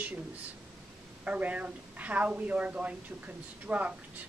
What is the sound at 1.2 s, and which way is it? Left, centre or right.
Speech, centre.